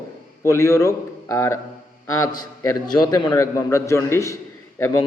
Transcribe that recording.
polio রোগ, আর আঁচ এর জতে মনে রাখবো আমরা জন্ডিস, এবং